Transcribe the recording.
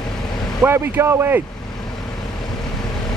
Where are we going?